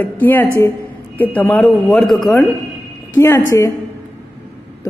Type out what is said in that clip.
ક્યાં છે? કે તમારો વર્ગખંડ ક્યાં છે? તો